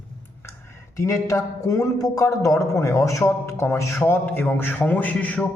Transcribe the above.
তিনেরটা, কোন প্রকার দর্পণে অসৎ কমা সৎ এবং সমশীর্ষ